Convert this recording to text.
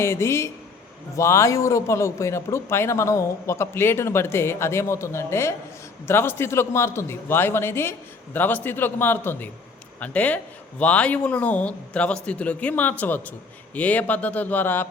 అనేది వాయువు రూపంలోకి పోయినప్పుడు పైన మనం ఒక ప్లేటును పడితే అదేమవుతుందంటే ద్రవ స్థితిలోకి మారుతుంది. వాయువు అనేది ద్రవ స్థితిలోకి మారుతుంది. అంటే వాయువులను ద్రవ స్థితిలోకి మార్చవచ్చు. ఏ ఏ పద్ధతుల ద్వారా?